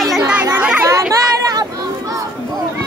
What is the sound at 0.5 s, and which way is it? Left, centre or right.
Chatter, centre.